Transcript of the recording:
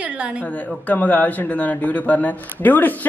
അതെ, ഒക്കെ നമുക്ക് ആവശ്യമുണ്ടെന്നാണ് ഡ്യൂട്ടി പറഞ്ഞത്. ഡ്യൂട്ടി.